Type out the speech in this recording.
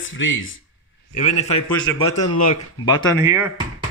Freeze. Even if I push the button, look, button here.